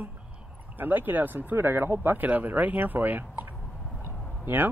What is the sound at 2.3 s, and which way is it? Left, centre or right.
Speech, right.